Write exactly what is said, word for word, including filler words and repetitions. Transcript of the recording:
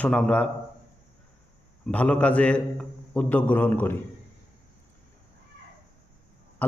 আমরা ভালো কাজে উদ্যোগ গ্রহণ করি।